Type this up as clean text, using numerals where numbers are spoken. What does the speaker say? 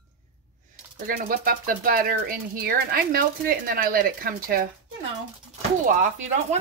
We're going to whip up the butter in here, and I melted it and then I let it come to, you know, cool off. You don't want